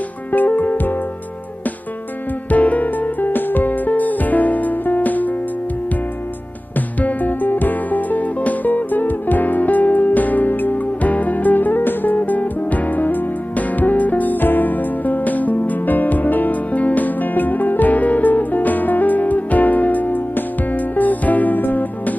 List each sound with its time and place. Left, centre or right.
0.3 s music: left
2.5 s music: left
7.0 s music: left